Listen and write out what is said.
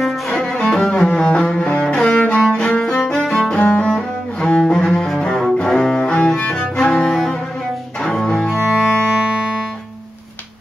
(no speech)